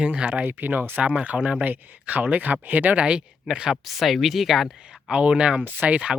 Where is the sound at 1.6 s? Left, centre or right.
Right; by 3.8 s centre.